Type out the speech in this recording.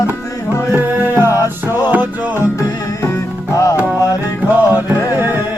হয়ে আসো যদি আমার ঘরে।